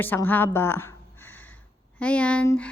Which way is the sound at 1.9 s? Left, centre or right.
Centre.